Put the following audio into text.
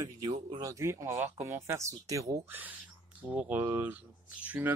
Vidéo. Aujourd'hui, on va voir comment faire son terreau pour, je suis même